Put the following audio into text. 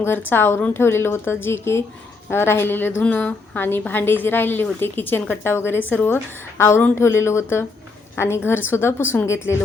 घरचं आवरून ठेवलेलं होतं, जी की राहिलेलं धुणं आणि भांडे जे राहिलेले होते, किचन कट्टा वगैरे सर्व आवरून ठेवलेलं होतं आणि घरसुद्धा पुसून घेतलेलं.